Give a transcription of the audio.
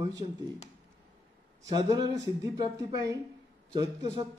କହିଛନ୍ତି। ସାଧନାରେ ସିଦ୍ଧି ପ୍ରାପ୍ତି ପାଇଁ ଚୈତ୍ୟ।